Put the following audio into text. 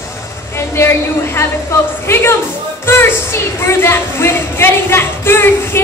And there you have it, folks. Higham thirsty for that win, getting that third kill.